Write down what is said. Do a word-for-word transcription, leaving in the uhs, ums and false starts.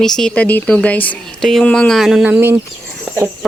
Bisita dito, guys. Ito yung mga ano namin,.